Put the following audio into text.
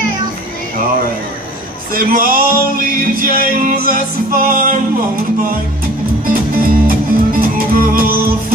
All right. Say, Molly James, that's a fine motorbike. Girl.